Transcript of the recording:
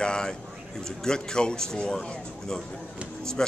Guy. He was a good coach for, you know, especially.